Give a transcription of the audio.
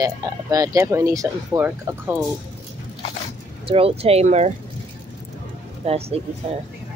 But I definitely need something for a cold. Throat Tamer by Sleepytime.